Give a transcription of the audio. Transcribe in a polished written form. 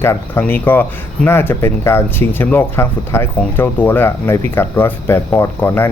กัน ครั้งนี้ก็น่าจะเป็นการชิงแชมป์โลกครั้งสุดท้ายของเจ้าตัวแล้วในพิกัด 118 ปอนด์ก่อนหน้า